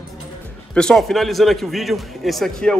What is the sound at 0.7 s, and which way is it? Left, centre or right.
A man's voice, centre.